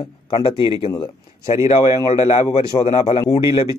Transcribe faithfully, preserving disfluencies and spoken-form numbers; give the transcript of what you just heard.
കണ്ടെത്തിയിരിക്കുന്നത്. ശരീരാവയവങ്ങളുടെ ലാബ് പരിശോധനാ ഫലം കൂടി ലഭിച്ച.